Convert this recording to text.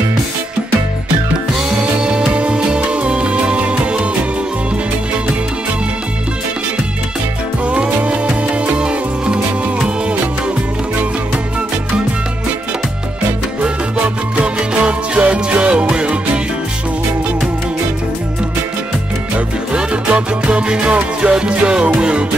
Have you heard about the coming of Jah Jah will be soon? Have you heard about the coming of Jah Jah will be